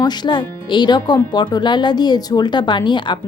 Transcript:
মশলায় এই রকম পটল আলা দিয়ে ঝোলটা বানিয়ে।